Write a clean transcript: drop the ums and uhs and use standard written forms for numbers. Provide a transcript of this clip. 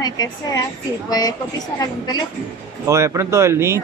De que sea, si puede cotizar algún teléfono. O de pronto el